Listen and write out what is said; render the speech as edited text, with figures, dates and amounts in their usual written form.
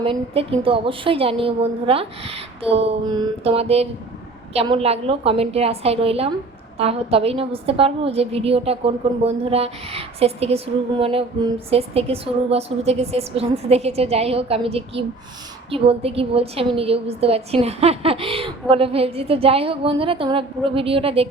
কমেন্টে কিন্তু অবশ্যই জানিও বন্ধুরা। তো তোমাদের কেমন লাগলো কমেন্টের আশায় রইলাম, তবেই না বুঝতে পারবো যে ভিডিওটা কোন কোন বন্ধুরা শেষ থেকে শুরু, মানে শেষ থেকে শুরু বা শুরু থেকে শেষ পর্যন্ত দেখেছো। যাই হোক, আমি যে কী কী বলতে কী বলছি আমি নিজেও বুঝতে পারছি না, বলে ফেলছি। তো যাই হোক বন্ধুরা, তোমরা পুরো ভিডিওটা দেখ।